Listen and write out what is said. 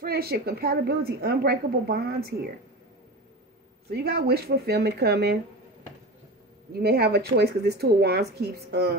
Friendship, compatibility, unbreakable bonds here. So you got wish fulfillment coming. You may have a choice because this Two of Wands keeps